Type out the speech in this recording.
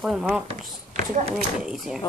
Pull them out just to make it easier.